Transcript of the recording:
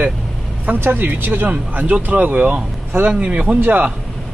상차지 위치가 좀 안 좋더라고요. 사장님이 혼자